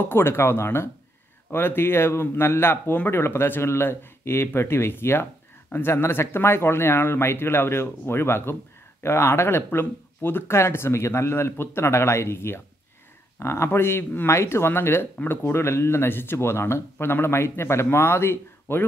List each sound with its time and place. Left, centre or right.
0.0 s speech: left